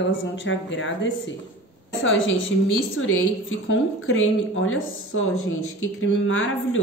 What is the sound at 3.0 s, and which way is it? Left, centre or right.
A woman's voice, left.